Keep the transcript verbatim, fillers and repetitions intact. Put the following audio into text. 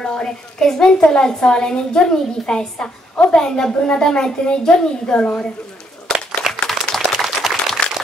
Che sventola al sole nei giorni di festa o pende abbronatamente nei giorni di dolore.